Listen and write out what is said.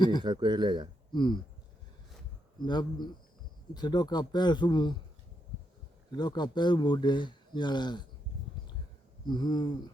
Kha kwe le ya. Na se do ka pe su mu. Se do ka pe mu de ya la.